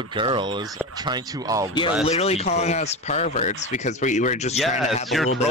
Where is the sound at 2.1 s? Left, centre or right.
Left.